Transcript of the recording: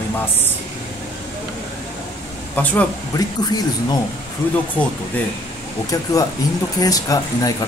います。場所はブリックフィールズのフードコートで、お客はインド系しかいないか。